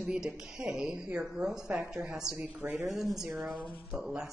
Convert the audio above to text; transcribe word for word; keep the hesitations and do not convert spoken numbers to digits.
To be decay, your growth factor has to be greater than zero but less